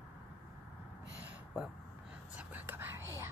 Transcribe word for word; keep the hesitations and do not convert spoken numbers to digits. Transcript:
Well, so I'm going to come out here.